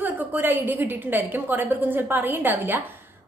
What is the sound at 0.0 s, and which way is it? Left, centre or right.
A woman's voice, right.